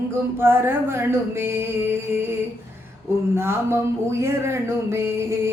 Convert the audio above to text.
எங்கும் பரவணுமே, உம் நாமம் உயரணுமே.